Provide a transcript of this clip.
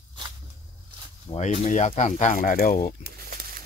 ไว้ไม่อยากตั้งทางแล้วเดี๋ยว